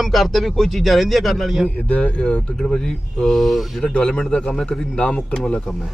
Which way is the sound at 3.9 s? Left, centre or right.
Left.